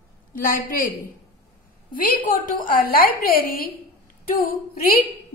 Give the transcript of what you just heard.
Library. We go to a library to read.